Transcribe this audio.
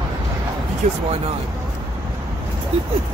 Because why not?